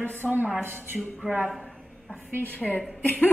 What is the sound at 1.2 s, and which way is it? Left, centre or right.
Speech, left.